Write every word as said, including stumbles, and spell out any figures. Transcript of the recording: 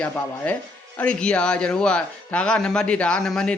ပါပါတယ်အဲ့ဒီ gear ကကျွန်တော်တို့ကဒါကနံပါတ်တစ်ဒါကနံပါတ်နှစ်။